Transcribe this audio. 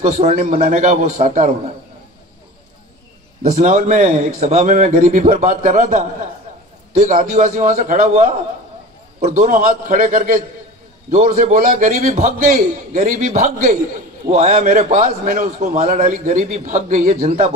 को स्वर्णिम बनाने का वो साकार होना। दसनावल में एक सभा में मैं गरीबी पर बात कर रहा था, तो एक आदिवासी वहां से खड़ा हुआ और दोनों हाथ खड़े करके जोर से बोला, गरीबी भाग गई, गरीबी भाग गई। वो आया मेरे पास, मैंने उसको माला डाली, गरीबी भाग गई है, जनता।